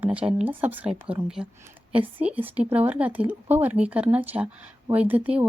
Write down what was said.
चॅनलला सबस्क्राईब करून घ्या. SC ST प्रवर्गातील उपवर्गीकरणाच्या वैधतेवर.